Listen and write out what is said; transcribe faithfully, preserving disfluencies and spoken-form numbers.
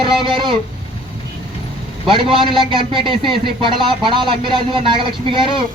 రావు గారు, బడుగువానిలంక ఎంపీటీసీ శ్రీ పడల పడాల అమ్మిరాజు గారు, నాగలక్ష్మి గారు.